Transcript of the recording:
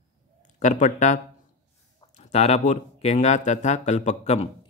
करपट्टा, तारापुर, केंगा तथा कलपक्कम।